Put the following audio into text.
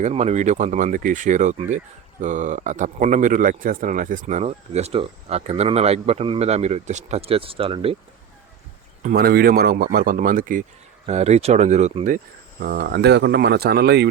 కానీ మన వీడియో కొంతమందికి షేర్ అవుతుంది. సో తప్పకుండా మీరు లైక్ చేస్తారని ఆశిస్తున్నాను. జస్ట్ ఆ కిందనున్న లైక్ బటన్ మీద మీరు జస్ట్ టచ్ చేస్తే చాలండి, మన వీడియో మరి కొంతమందికి రీచ్ అవ్వడం జరుగుతుంది. అంతేకాకుండా మన ఛానల్లో ఈ